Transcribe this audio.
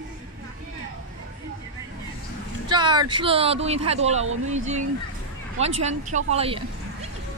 这儿吃的东西太多了，我们已经完全挑花了眼。